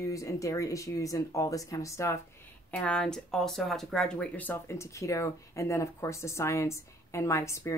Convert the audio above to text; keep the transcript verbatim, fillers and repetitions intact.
And dairy issues and all this kind of stuff, and also how to graduate yourself into keto, and then of course the science and my experience.